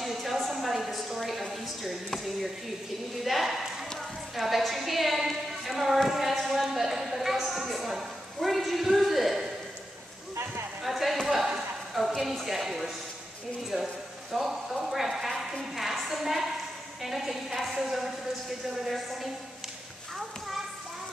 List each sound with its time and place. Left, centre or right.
0.0 s a sound: centre
4.4 s a woman's voice: centre
6.0 s a sound: centre
7.5 s a woman's voice: centre
10.8 s speech: centre
11.4 s a sound: centre
12.2 s a woman's voice: centre
14.3 s a woman's voice: centre
20.2 s children playing: centre